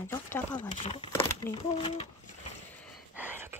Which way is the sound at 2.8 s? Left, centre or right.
Centre.